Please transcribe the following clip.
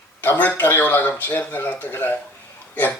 தமிழ் திரையுலகம் சேர்ந்து நடத்துகிற என்.